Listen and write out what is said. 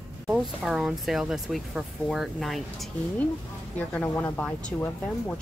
Those are on sale this week for $4.19. You're going to want to buy two of them, which